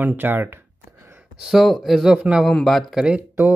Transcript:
On chart. So as of now हम बात करें तो